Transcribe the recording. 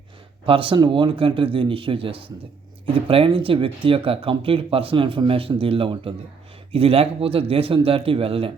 Person own country దీన్ని issue చేస్తుంది. ఇది ప్రయాణించే వ్యక్తి యొక్క complete personal information దీనిలో ఉంటుంది. ఇది లేకపోతే దేశం దాటి వెళ్ళలేం.